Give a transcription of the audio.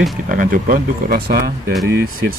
Kita akan coba untuk rasa dari.